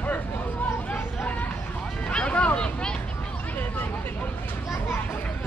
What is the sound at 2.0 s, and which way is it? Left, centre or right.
Speech, left.